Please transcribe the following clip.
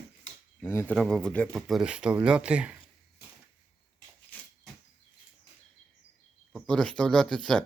Мені треба буде попереставляти цепи.